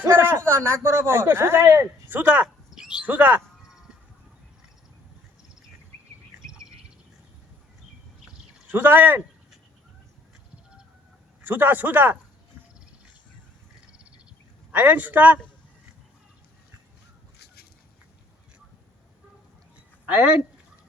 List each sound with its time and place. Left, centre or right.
0.0 s speech: right
2.7 s bird: centre
3.1 s a man's voice: right
8.7 s a man's voice: right
11.4 s a man's voice: right
14.7 s a man's voice: right